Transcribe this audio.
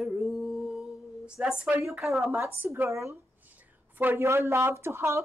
That's for you, Karamatsu girl, for your love to Hulk.